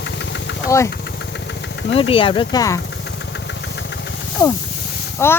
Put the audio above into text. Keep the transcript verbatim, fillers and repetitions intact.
โอ้ย มือเดียวด้วยค่ะ โอ้ โอ้